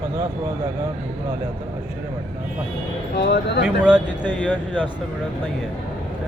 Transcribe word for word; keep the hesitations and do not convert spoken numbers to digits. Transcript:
पंधरा सोळा जागा निवडून आल्या तर आश्चर्य वाटणार नाही. मी मुळात जिथे यश जास्त मिळत नाही आहे. त्या.